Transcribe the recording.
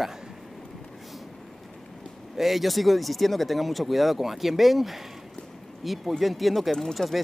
Yo sigo insistiendo que tengan mucho cuidado con a quién ven. Y pues yo entiendo que muchas veces